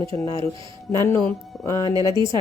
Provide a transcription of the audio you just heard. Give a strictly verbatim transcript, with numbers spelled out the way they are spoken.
నన్ను నిలదీసి.